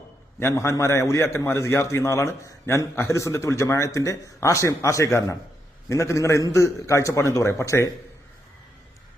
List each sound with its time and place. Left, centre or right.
0.5 s a man's voice: left